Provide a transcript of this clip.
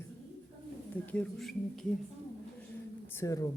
Такі рушники. Це.